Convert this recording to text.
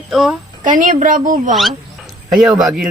Oh, kani bravo ba? Ayaw ba?